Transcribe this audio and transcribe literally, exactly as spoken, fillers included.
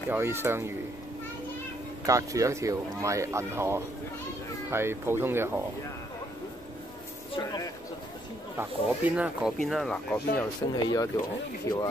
又可以相遇，隔住一條唔係銀河，係普通嘅河。嗱，嗰邊啦，嗰邊啦，嗱，嗰邊又升起咗條橋啊！